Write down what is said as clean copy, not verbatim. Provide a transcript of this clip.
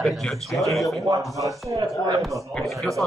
Change anything? If you're